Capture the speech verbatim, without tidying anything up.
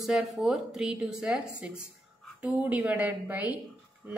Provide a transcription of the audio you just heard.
Are four, three twos are six. two divided by.